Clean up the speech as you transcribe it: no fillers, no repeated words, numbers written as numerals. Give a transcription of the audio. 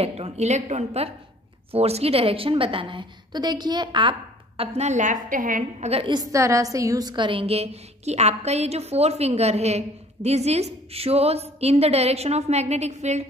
Electron पर force की direction बताना है। तो देखिए, आप अपना लेफ्ट हैंड अगर इस तरह से यूज़ करेंगे कि आपका ये जो फोर फिंगर है, this is shows in the direction of magnetic field.